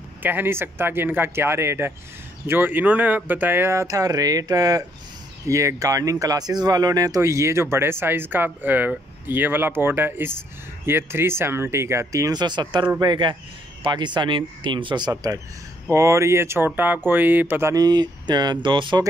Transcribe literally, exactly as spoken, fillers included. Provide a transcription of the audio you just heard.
कह नहीं सकता कि इनका क्या रेट है। जो इन्होंने बताया था रेट ये गार्डनिंग क्लासेस वालों ने, तो ये जो बड़े साइज़ का ये वाला पॉट है, इस ये थ्री सेवेंटी का है, तीन सौ सत्तर रुपये का है, पाकिस्तानी तीन सौ सत्तर। और ये छोटा कोई पता नहीं दो सौ।